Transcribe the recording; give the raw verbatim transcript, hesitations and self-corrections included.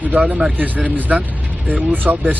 Müdahale merkezlerimizden e, Ulusal